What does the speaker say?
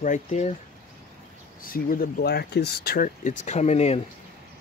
Right there. See where the black is turned? It's coming in.